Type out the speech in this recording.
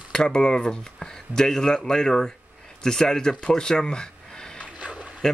Couple of days later, decided to push him.